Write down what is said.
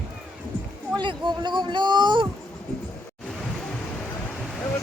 ওলে গুবলু গুবলু।